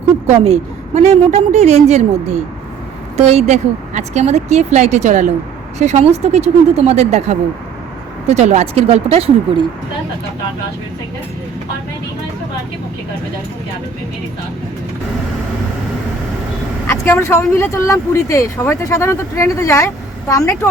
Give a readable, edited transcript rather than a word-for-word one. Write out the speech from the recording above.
খুব কমে, মানে মোটামুটি রেঞ্জের মধ্যে। তো এই দেখো আজকে আমাদের কে ফ্লাইটে চড়ালো, সে সমস্ত কিছু কিন্তু তোমাদের দেখাবো। তো চলো আজকের গল্পটা শুরু করি। कप्तान राजवीर सिंह है और मैं नेहा इस विमान के मुख्य कर्मचारी हूँ। कैबिन में मेरे साथ। আজকে আমরা সবাই মিলে চললাম পুরীতে। সবাই তো সাধারণত ট্রেনেতে যায়, তো আমরা একটু।